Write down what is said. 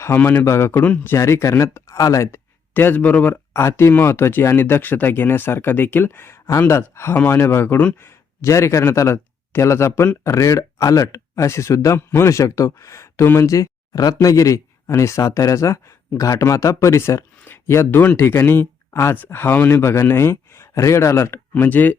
हवामान विभागाकडून जारी करण्यात आला आहे. त्याचबरोबर अतिमहत्त्वाची आणि दक्षता घेण्यासारखा देखील अंदाज हवामान विभागाकडून जारी करण्यात आला. त्यालाच आपण रेड अलर्ट असे सुद्धा म्हणू शकतो. तो म्हणजे रत्नागिरी आणि साताऱ्याचा घाटमाथा परिसर, या दोन ठिकाणी आज हवामान विभागाने रेड अलर्ट म्हणजे.